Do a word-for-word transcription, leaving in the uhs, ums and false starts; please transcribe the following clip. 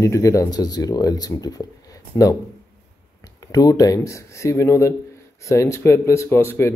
Need to get answer zero. I'll simplify. Now two times, see, we know that sine square plus cos square.